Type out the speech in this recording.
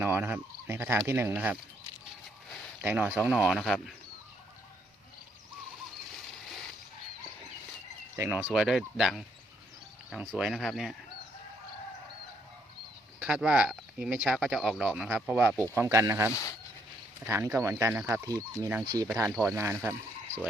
หน่อนะครับ ในกระถางที่หนึ่งนะครับ แตกหน่อสองหน่อนะครับ แตกหน่อสวยด้วยด่างสวยนะครับ เนี่ย คาดว่าอีกไม่ช้าก็จะออกดอกนะครับ เพราะว่าปลูกพร้อมกันนะครับ กระถางนี้ก็เหมือนกันนะครับ ที่มีนางชีประทานพรมานะครับ สวย